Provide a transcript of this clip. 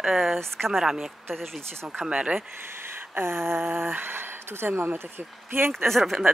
z kamerami. Jak tutaj też widzicie, są kamery. Tutaj mamy takie piękne zrobione.